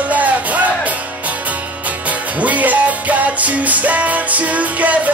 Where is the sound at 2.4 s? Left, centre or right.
Right.